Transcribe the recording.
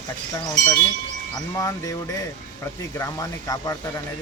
ఖచ్చితంగా ఉంటుంది. హనుమాన్ దేవుడే ప్రతి గ్రామాన్ని కాపాడతాడనేది.